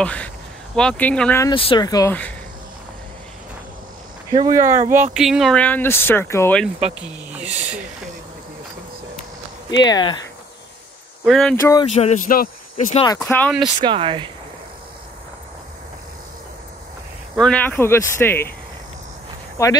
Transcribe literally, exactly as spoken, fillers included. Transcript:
Walking around the circle. Here we are walking around the circle in Buc-ee's. Yeah. We're in Georgia. There's no, there's not a cloud in the sky. We're in an actual good state. Why